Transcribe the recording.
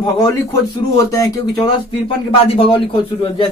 भौगोलिक खोज शुरू होते हैं, क्योंकि 1453 के बाद ही भौगोलिक खोज शुरू होते हैं।